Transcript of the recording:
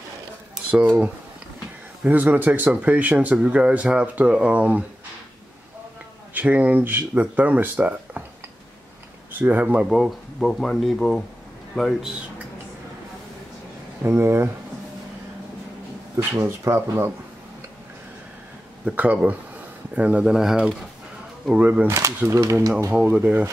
So this is going to take some patience if you guys have to change the thermostat. See, I have my both my Nebo lights in there. This one's propping up the cover, and then I have a ribbon, piece of ribbon holder there.